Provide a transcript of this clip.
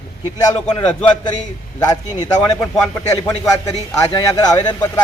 કેટલા લોકોને રજૂઆત કરી, રાજકીય નેતાઓને પણ ફોન પર ટેલિફોનિક વાત કરી. આજે અહીંયા આગળ આવેદનપત્ર.